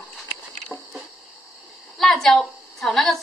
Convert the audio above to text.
辣椒炒那个。